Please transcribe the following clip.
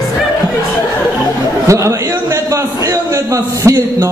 So, aber irgendetwas fehlt noch.